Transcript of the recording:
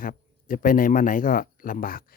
ครับ จะไปไหนมาไหนก็ลำบาก